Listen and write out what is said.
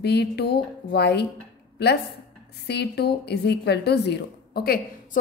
B2y plus C2 is equal to 0. Okay, so